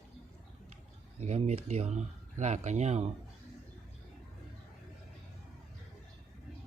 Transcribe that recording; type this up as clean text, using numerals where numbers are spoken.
เหลือเม็ดเดียวเนาะรากก็ยาว